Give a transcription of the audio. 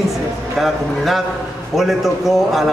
Cada comunidad. Hoy le tocó a la